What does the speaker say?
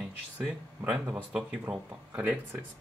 Часы бренда Восток Европа коллекции.